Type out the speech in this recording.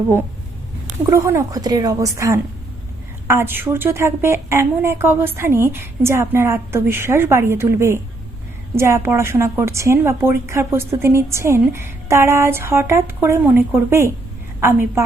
গ্রহ নক্ষত্রের অবস্থান। আজ সূর্য থাকবে এমন এক অবস্থানে যা আপনার আত্মবিশ্বাস বাড়িয়ে তুলবে। যারা পড়াশোনা করছেন বা পরীক্ষার প্রস্তুতি নিচ্ছেন, তারা আজ হঠাৎ করে মনে করবে, আমি।